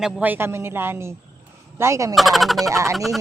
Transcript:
Nabuhay kami ni Lani. Lagi kami nga may aanihin.